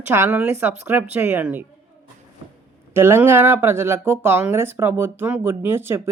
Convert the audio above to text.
ఛానల్ని సబ్స్క్రైబ్ చేయండి. తెలంగాణ ప్రజలకు కాంగ్రెస్ ప్రభుత్వం గుడ్ న్యూస్ చెప్పి.